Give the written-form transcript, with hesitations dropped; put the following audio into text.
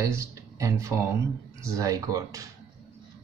And form zygote.